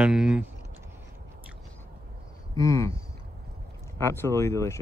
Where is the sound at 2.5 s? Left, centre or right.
Centre.